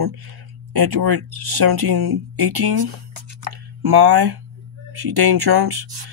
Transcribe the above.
Android 17, 18. Mai. She's dating Trunks.